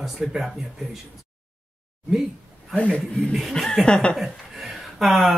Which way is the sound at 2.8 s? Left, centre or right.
Centre.